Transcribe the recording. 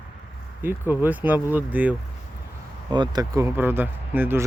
І когось наблудив. От такого, правда, не дуже.